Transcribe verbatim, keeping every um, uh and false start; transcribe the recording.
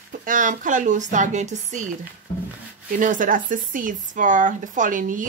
Um, callaloo start going to seed. You know, so that's the seeds for the following year.